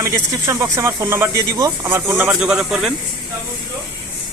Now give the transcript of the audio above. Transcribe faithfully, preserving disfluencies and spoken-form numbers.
আমি ডিসক্রিপশন বক্সে আমার ফোন নাম্বার দিয়ে দিব, আমার ফোন নাম্বার যোগাযোগ করবেন।